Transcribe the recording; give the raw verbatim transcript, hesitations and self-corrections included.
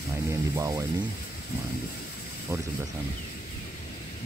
Nah, ini yang di bawah ini manggis. Oh, di sebelah sana.